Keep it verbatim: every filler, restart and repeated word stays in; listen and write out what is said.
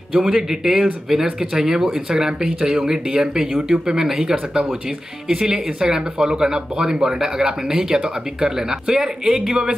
जो मुझे details winners के चाहिए वो इंस्टाग्राम पे ही चाहिए होंगे, डीएम पे, यूट्यूब पे मैं नहीं कर सकता वो चीज़, इसीलिए इंस्टाग्राम पे फॉलो करना बहुत इंपॉर्टेंट है। अगर आपने नहीं किया तो अभी कर लेना। तो यार एक गिव अवे।